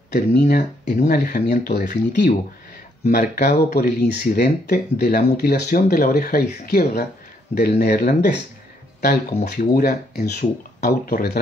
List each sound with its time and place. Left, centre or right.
0.1 s speech: left